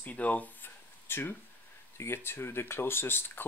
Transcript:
Speed of 2 to get to the closest.